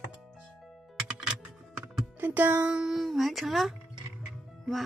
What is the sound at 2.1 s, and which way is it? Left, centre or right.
Music, right.